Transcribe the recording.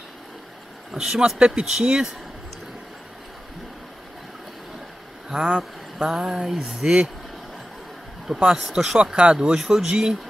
Achei umas pepitinhas. Rapaz, tô chocado. Hoje foi o dia, hein?